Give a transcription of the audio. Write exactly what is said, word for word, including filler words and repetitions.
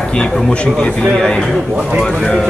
की प्रमोशन के लिए दिल्ली आए हैं और।